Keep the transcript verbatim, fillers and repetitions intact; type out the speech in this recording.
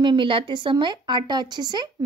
में मिलाते समय आटा अच्छे से।